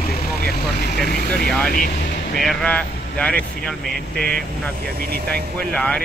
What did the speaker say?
Dei nuovi accordi territoriali per dare finalmente una viabilità in quell'area.